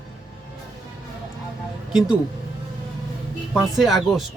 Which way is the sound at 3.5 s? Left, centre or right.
Centre.